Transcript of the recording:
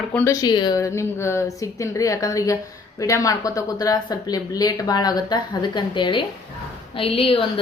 ಮಾಡಿಕೊಂಡು ನಿಮ್ಗೆ ಸಿಗ್ತೀನಿ ರೀ. ಯಾಕಂದ್ರೆ ಈಗ ವಿಡಿಯೋ ಮಾಡ್ಕೋತ ಕೂತ್ರ ಸ್ವಲ್ಪ ಲೇಟ್ ಭಾಳ ಆಗುತ್ತೆ, ಅದಕ್ಕಂತೇಳಿ ಇಲ್ಲಿ ಒಂದು.